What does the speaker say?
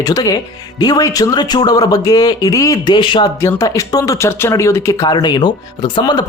ಜೊತೆಗೆ DY Chandrachud ಅವರ ಬಗ್ಗೆ ಇಡೀ ದೇಶಾದ್ಯಂತ ಇಷ್ಟೊಂದು ಚರ್ಚೆ ನಡೆಯೋದಕ್ಕೆ ಕಾರಣ ಏನು? ಅದಕ್ಕೆ ಸಂಬಂಧ.